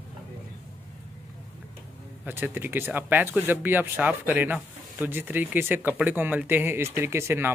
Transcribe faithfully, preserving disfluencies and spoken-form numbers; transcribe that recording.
अच्छे तरीके से। अब पैच को जब भी आप साफ़ करें ना, तो जिस तरीके से कपड़े को मलते हैं इस तरीके से ना।